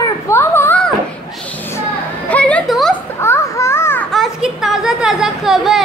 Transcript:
वाह वाह, हेलो दोस्त, आहा, आज की ताज़ा ताज़ा खबर।